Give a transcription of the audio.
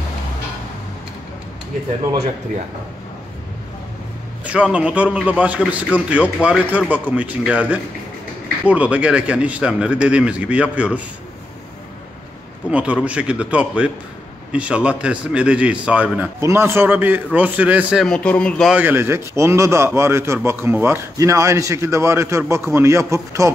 Yeterli olacaktır yani. Şu anda motorumuzda başka bir sıkıntı yok. Varyatör bakımı için geldi. Burada da gereken işlemleri dediğimiz gibi yapıyoruz. Bu motoru bu şekilde toplayıp inşallah teslim edeceğiz sahibine. Bundan sonra bir Rossi RS motorumuz daha gelecek. Onda da varyatör bakımı var. Yine aynı şekilde varyatör bakımını yapıp